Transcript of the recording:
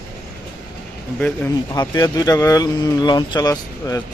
হাতিয়া দুইটা করে লঞ্চ।